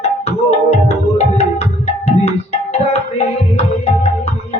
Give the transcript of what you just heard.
ভোরে খ্রিস্টানে।